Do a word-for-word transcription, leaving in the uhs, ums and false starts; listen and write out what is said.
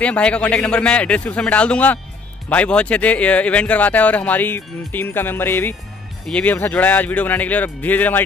भाई का contact number मैं डिस्क्रिप्शन में डाल दूंगा। भाई बहुत अच्छे से इवेंट करवाता है और हमारी टीम का मेंबर है ये भी, ये भी हमसे जुड़ा है आज वीडियो बनाने के लिए। और धीरे धीरे हमारी।